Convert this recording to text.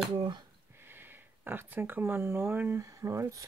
Also 18,9, 19.